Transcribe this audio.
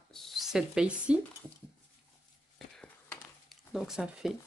Cette paille-ci. Donc ça fait.